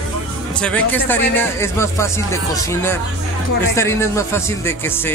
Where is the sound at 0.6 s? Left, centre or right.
Centre.